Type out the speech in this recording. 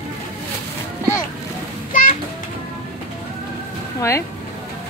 Ouais.